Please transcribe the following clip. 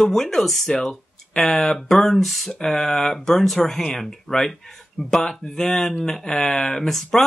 The windowsill burns her hand, right? But then Mrs.